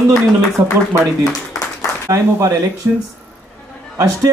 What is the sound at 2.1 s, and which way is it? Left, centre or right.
Speech, right.